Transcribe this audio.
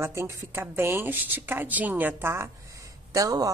Ela tem que ficar bem esticadinha, tá? Então, ó.